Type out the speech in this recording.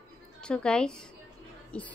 So guys, it's